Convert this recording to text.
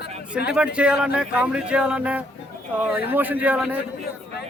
Sentiment చేయాలన్నా, comedy చేయాలన్నా, emotion చేయాలనే.